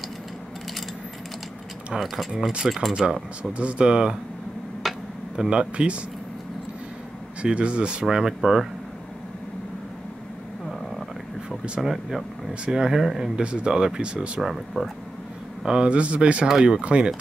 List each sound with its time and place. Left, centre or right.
1.9 s speech: centre
3.5 s speech: right
4.8 s tick-tock: centre
5.5 s speech: right
7.4 s speech: right; by 8.6 s centre
11.8 s speech: centre
13.4 s speech: right
14.4 s speech: centre
15.6 s speech: right